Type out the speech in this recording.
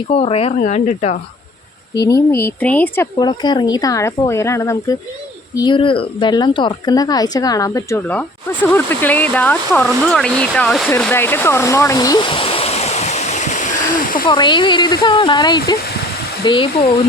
കുറേ ഇറങ്ങാണ്ട് കേട്ടോ. ഇനിയും ഇത്രയും സ്റ്റെപ്പുകളൊക്കെ ഇറങ്ങി താഴെ പോയാലാണ് നമുക്ക് ഈ ഒരു വെള്ളം തുറക്കുന്ന കാഴ്ച കാണാൻ പറ്റുള്ളൂ. അപ്പോൾ സുഹൃത്തുക്കളെ, ഇതാ തുറന്നു തുടങ്ങി കേട്ടോ, ചെറുതായിട്ട് തുറന്നു തുടങ്ങി. അപ്പോൾ കുറേ പേര് ഇത് കാണാനായിട്ട് ദേ പോകുന്നു.